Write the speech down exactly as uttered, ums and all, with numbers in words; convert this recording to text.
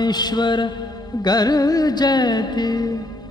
गर्जति।